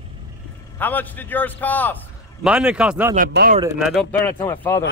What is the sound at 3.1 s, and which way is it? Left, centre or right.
Speech, right.